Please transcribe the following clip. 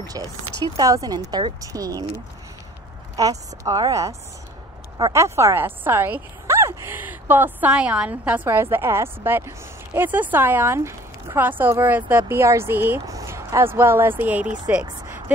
Gorgeous 2013 SRS, or FRS, sorry. Well, Scion, that's where I was the S, but it's a Scion crossover as the BRZ as well as the 86.